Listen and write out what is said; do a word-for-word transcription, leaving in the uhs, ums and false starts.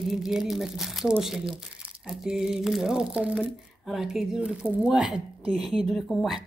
ديالي ما تبخلوش عليهم، تيمنعوكم من راه كيديروا لكم واحد، تيحيدوا لكم واحد.